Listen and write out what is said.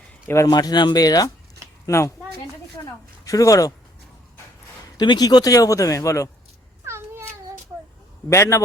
এবার মাঠে নামবে এরা। নাও, শুরু করো। তুমি কি করতে যাও প্রথমে বলো? ব্যাট না।